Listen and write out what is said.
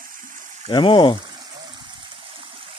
Emo.